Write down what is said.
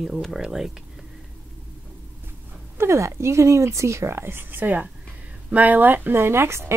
Over, like, look at that. You can even see her eyes. So yeah, my next